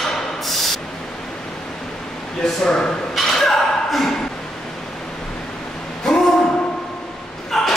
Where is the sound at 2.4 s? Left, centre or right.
Centre.